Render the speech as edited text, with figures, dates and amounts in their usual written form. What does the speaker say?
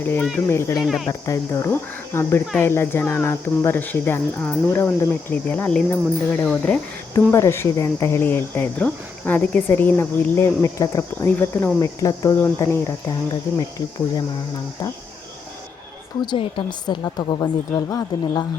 ಹೇಳಿದ್ರು. ಮೇಲ್ಗಡೆಯಿಂದ ಬರ್ತಾ ಇದ್ದವರು ಬಿಡ್ತಾ ಇಲ್ಲ ಜನನ, ತುಂಬ ರಶ್ ಇದೆ. 101 ಮೆಟ್ಲಿದೆಯಲ್ಲ, ಅಲ್ಲಿಂದ ಮುಂದ್ಗಡೆ ಹೋದರೆ ತುಂಬ ರಶ್ ಇದೆ ಅಂತ ಹೇಳಿ ಹೇಳ್ತಾಯಿದ್ರು. ಅದಕ್ಕೆ ಸರಿ ನಾವು ಇಲ್ಲೇ ಮೆಟ್ಲತ್ರ, ಇವತ್ತು ನಾವು ಮೆಟ್ಲು ಹತ್ತೋದು ಅಂತಲೇ ಇರತ್ತೆ, ಹಾಗಾಗಿ ಮೆಟ್ಲು ಪೂಜೆ ಮಾಡೋಣ ಅಂತ. ಪೂಜೆ ಐಟಮ್ಸ್ ಎಲ್ಲ ತೊಗೊಬಂದಿದ್ವಲ್ವ, ಅದನ್ನೆಲ್ಲ.